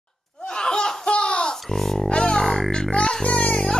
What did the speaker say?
Okay.